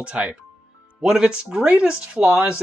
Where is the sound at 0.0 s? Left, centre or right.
Right.